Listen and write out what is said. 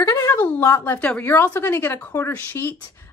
You're going to have a lot left over. You're also going to get a quarter sheet.